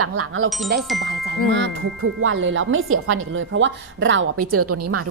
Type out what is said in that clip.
หลังๆอะเรากินได้สบายใจมากทุกๆวันเลยแล้วไม่เสียวฟันอีกเลย เพราะว่าเราอะไปเจอตัวนี้มา